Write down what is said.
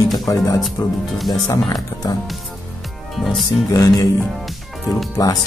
Muita qualidade dos produtos dessa marca, tá? Não se engane aí pelo plástico.